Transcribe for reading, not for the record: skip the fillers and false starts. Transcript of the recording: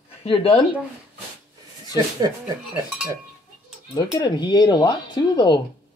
You're done? Look at him. He ate a lot too, though.